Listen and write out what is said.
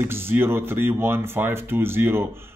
6031520.